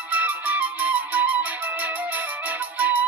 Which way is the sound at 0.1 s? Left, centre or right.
Right.